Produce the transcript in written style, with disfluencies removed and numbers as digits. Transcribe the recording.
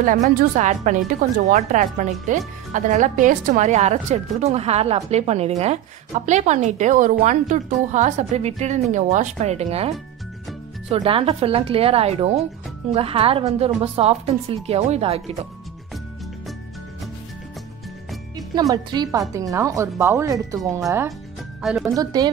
Lemon juice add பண்ணிவிட்டு கொஞ்சம் water add பண்ணிக்கிட்டு அதை நல்லா பேஸ்ட் மாதிரி அரைச்சி எடுத்துக்கிட்டு உங்கள் ஹேரில் அப்ளை பண்ணிவிடுங்க. அப்ளை பண்ணிவிட்டு ஒரு 1 to 2 hours அப்படியே விட்டுட்டு நீங்கள் வாஷ் பண்ணிவிடுங்க. ஸோ டேண்ட்ரஃப் எல்லாம் கிளியர் ஆகிடும். உங்கள் ஹேர் வந்து ரொம்ப சாஃப்ட் அண்ட் சில்கியாகவும் இதாக்கிடும். டிப் நம்பர் 3 பார்த்தீங்கன்னா, ஒரு பவுல் எடுத்துக்கோங்க. அதில் வந்து